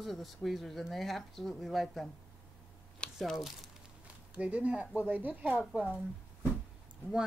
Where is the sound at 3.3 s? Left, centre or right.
Centre.